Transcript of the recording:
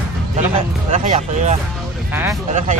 แล้วถ้าใครอยากซื้ออะ ฮะ แล้วถ้าใคร